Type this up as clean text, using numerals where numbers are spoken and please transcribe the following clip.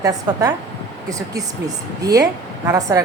তেজপাতা, কিছু কিশমিশ দিয়ে নাড়াচাড়া।